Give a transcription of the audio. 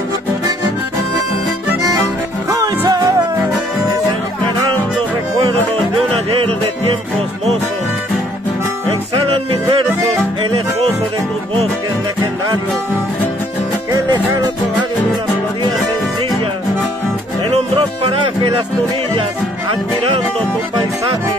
Desencadenando recuerdos de un ayer de tiempos mozos, exhalan mis versos el esbozo de tus bosques legendarios. Aquel lejano tovario de una melodía sencilla, te nombró paraje Las Tunillas, admirando tu paisaje.